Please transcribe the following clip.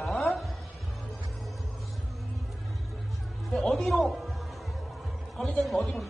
네, 어디로 관리자님 어디로?